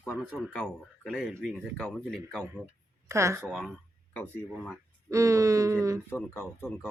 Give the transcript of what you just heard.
ความมันส้นเก่าก็เลยวิ่งใส่เก่ามันจะเล่น96 ค่ะ 92 94บ่มัก อืม ส้นเก่าส้นเก่า